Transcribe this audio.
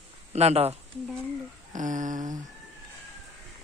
എന്താണ്ടോ? ഉണ്ടാവുന്നുണ്ട്. ആ.